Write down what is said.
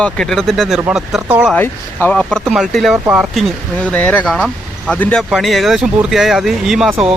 കെട്ടിടത്തിന്റെ നിർമ്മാണം ഇത്രത്തോളമായി. അപ്പുറത്ത് multi level parking നിങ്ങൾക്ക് നേരെ കാണാം. അതിന്റെ പണി ഏകദേശം പൂർത്തിയായി. അത് ഈ മാസം.